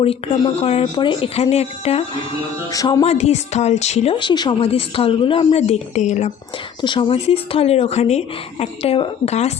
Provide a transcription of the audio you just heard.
পরিক্রমা করার পরে এখানে একটা সমাধিস্থল ছিল, সেই সমাধিস্থলগুলো আমরা দেখতে গেলাম। তো সমাধিস্থলের ওখানে একটা গাছ।